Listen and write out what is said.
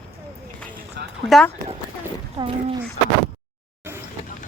దా.